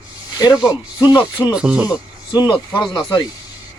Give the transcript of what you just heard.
এরকম সুন্নত, সুন্নত, সুন্নত, সুন্নত, ফরজ না, সরি।